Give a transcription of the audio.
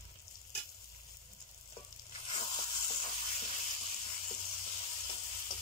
(no speech)